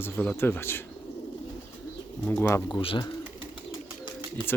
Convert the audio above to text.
Wylatywać. Mgła w górze. I coś.